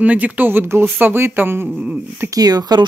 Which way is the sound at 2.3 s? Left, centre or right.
Right.